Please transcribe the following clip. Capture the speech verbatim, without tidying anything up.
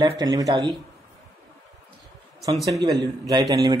Left hand limit आ गई, function की value right hand limit.